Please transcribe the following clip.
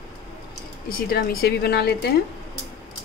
इसी तरह हम इसे भी बना लेते हैं।